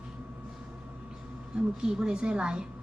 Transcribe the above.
เมื่อกี้บ่ได้ใส่หลาย